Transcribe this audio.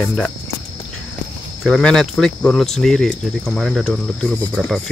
Tenda. Filmnya Netflix, download sendiri. Jadi kemarin udah download dulu beberapa.